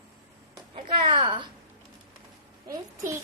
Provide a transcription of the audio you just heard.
แล้วก็ วิธี